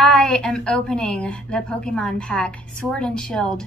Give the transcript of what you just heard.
I am opening the Pokemon pack Sword and Shield.